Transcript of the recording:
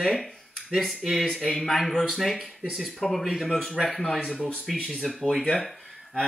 This is a mangrove snake. This is probably the most recognizable species of Boiga.